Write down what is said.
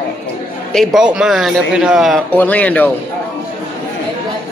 They bought mine up in Orlando.